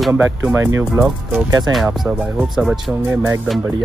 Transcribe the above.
Welcome back to my new vlog. तो कैसे हैं आप सब? I hope सब अच्छे होंगे। मैं एकदम बढ़िया।